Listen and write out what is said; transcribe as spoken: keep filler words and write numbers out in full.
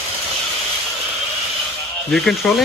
You're controlling?